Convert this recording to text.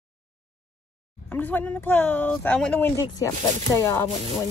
I'm just waiting on the clothes. I went to Winn-Dixie. I forgot to tell y'all I went to